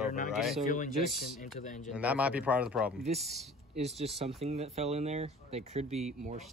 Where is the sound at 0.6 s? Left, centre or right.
Left.